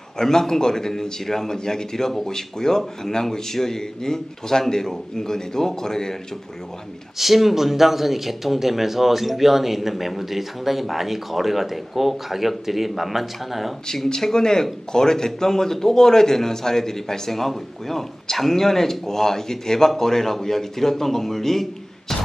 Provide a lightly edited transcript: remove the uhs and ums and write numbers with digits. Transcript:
얼만큼 거래됐는지를 한번 이야기 드려보고 싶고요. 강남구의 주요인 도산대로 인근에도 거래량을 좀 보려고 합니다. 신분당선이 개통되면서 주변에 있는 매물들이 상당히 많이 거래가 됐고 가격들이 만만치 않아요. 지금 최근에 거래됐던 것도 또 거래되는 사례들이 발생하고 있고요. 작년에 와 이게 대박 거래라고 이야기 드렸던 건물이